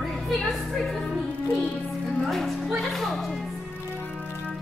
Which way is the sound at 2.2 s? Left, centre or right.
Centre.